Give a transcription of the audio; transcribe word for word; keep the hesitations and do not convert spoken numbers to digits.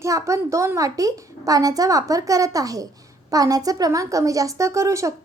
इथे आपण दोन वाटी पाण्याचा वापर करत आहे. पाण्याचं प्रमाण कमी जास्त करू शकतो.